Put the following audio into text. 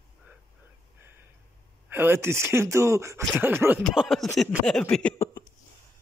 Evo ti s kim tu tak grot basti debil.